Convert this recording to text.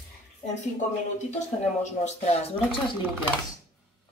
En 5 minutitos tenemos nuestras brochas limpias.